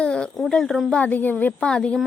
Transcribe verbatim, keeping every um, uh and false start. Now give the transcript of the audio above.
உடல் ரொம்ப அதிக வெப்பம் அதிகமாக.